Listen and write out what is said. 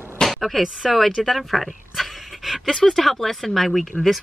Okay, so I did that on Friday. This was to help lessen my week this